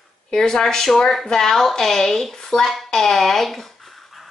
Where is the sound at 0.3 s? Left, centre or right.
Centre.